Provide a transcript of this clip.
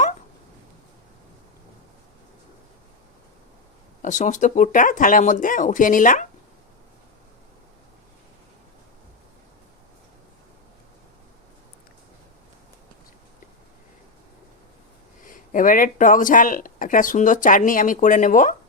সমস্ত পুরটা থালার মধ্যে উঠিয়ে নিলাম। এবারে টক ঝাল একটা সুন্দর চাটনি আমি করে নেব।